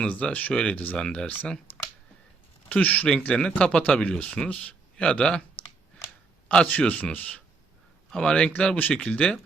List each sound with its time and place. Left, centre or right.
0.0 s speech: centre
2.7 s a man's voice: left
5.6 s a sound: left
6.5 s speech: centre